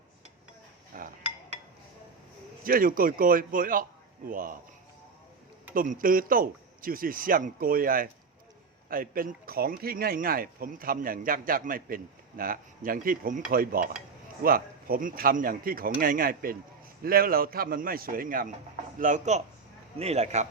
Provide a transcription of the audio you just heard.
這就過過，會惡，哇，ต้มตื้อโต้就是上過啊。ไอ้เป็นของที่ง่ายๆ ผมทำอย่างยากๆ ไม่เป็นนะ อย่างที่ผมเคยบอกว่าผมทำอย่างที่ของง่ายๆ เป็น แล้วเราถ้ามันไม่สวยงาม เราก็นี่แหละครับ。